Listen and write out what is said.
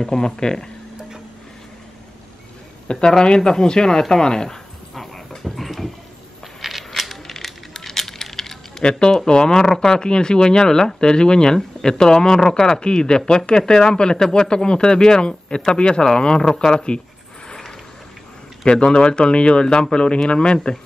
Como es que esta herramienta funciona de esta manera. Esto lo vamos a enroscar aquí en el cigüeñal, ¿verdad? Este es el cigüeñal. Esto lo vamos a enroscar aquí. Después que este damper esté puesto como ustedes vieron, esta pieza la vamos a enroscar aquí, que es donde va el tornillo del damper originalmente.